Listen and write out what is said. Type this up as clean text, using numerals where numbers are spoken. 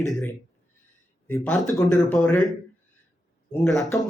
இதை பார்த்து கொண்டிருப்பவர்கள் உங்கள் அக்கம்.